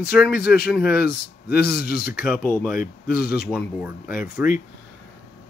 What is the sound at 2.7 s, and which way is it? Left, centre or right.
Speech, left.